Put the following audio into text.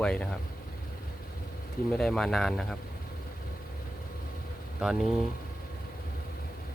วยนะครับ ที่ไม่ได้มานานนะครับ ตอนนี้